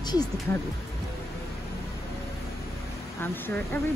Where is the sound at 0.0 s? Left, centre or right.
Centre.